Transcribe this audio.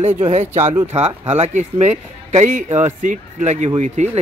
जो है चालू था, हालांकि इसमें कई सीट लगी हुई थी।